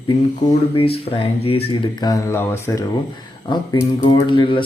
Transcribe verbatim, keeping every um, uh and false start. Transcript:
Pincode base franchise എടുക്കാനുള്ള അവസരവും ആ പിൻകോഡിലുള്ള.